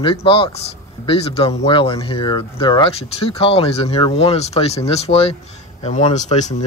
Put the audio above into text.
Nuc box. Bees have done well in here. There are actually two colonies in here. One is facing this way and one is facing the